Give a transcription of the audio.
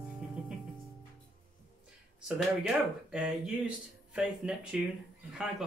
So there we go. Used Faith Neptune in high gloss.